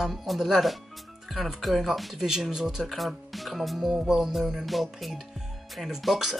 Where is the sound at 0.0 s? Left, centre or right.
Centre.